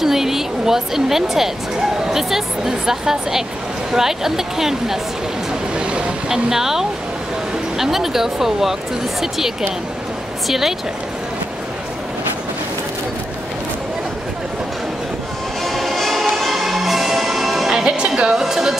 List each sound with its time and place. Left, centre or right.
0.0 s speech: centre
5.8 s vehicle: right
6.2 s speech: centre
15.6 s music: centre
17.8 s speech: centre